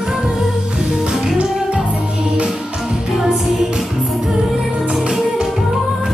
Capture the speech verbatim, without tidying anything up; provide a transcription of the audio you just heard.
春が咲き詳しい桜のちぎれ。